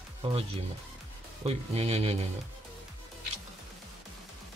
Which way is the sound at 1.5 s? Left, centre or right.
Right.